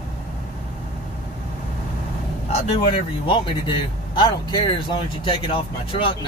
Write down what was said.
I'll do whatever you want me to do. I don't care as long as you take it off my truck.